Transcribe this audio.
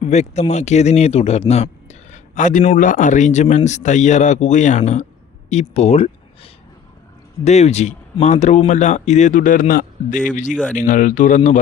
വ്യക്തമാക്കിയതിനെ തുടർന്ന് അതിനുള്ള അറേഞ്ച്മെൻറ്റ്സ് തയ്യാറാക്കുകയാണ് ഇപ്പോൾ ദേവ്ജി. മാത്രവുമല്ല, ഇതേ തുടർന്ന് ദേവ്ജി കാര്യങ്ങൾ തുറന്നു.